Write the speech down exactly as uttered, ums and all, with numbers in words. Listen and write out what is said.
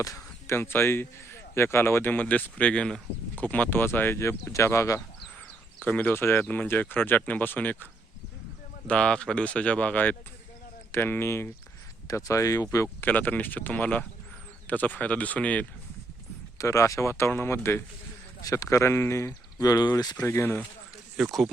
त्यांचाही या कालावधीमध्ये स्प्रे घेणं खूप महत्त्वाचं आहे. जे ज्या बागा कमी दिवसाच्या आहेत, म्हणजे खरड छाटणीपासून एक दहा अकरा दिवसाच्या बागा आहेत, त्यांनी त्याचाही उपयोग केला तर निश्चित तुम्हाला त्याचा फायदा दिसून येईल. तर अशा वातावरणामध्ये शेतकऱ्यांनी वेळोवेळी स्प्रे घेणं हे खूप.